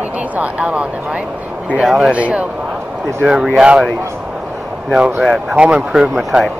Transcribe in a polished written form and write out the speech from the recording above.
DVDs out on them, right? Reality. They do a reality, you know, home improvement type.